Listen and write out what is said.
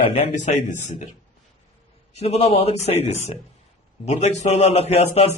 İlerleyen bir sayı dizisidir. Şimdi buna bağlı bir sayı dizisi. Buradaki sorularla kıyaslarsak